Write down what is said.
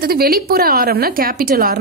அடுத்தது வெளிப்புற ஆரம்னா capital R.